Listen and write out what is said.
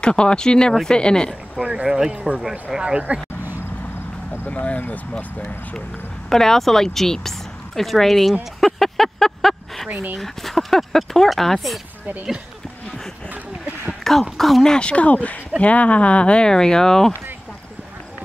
Gosh, you'd never fit in it. I like Corvette. I've been eyeing this Mustang I showed you. But I also like Jeeps. It's raining. Raining. Poor us. It's spitting. Go, go, Nash, go. Yeah, there we go.